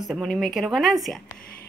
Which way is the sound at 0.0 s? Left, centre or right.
Centre.